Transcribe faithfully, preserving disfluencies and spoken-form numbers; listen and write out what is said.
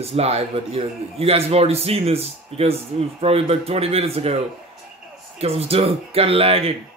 This live, but you know, you guys have already seen this because it was probably about twenty minutes ago. Because I'm still kind of lagging.